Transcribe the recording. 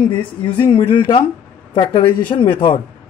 This using middle term factorization method.